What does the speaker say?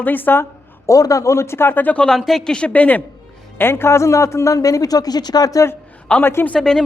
Kaldıysa oradan onu çıkartacak olan tek kişi benim. Enkazın altından beni birçok kişi çıkartır ama kimse benim